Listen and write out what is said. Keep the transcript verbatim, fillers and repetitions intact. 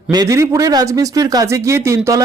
মেদিনীপুরে রাজমিস্ত্রির কাজে গিয়ে তিনতলা।